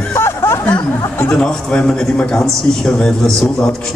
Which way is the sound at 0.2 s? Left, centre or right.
Left.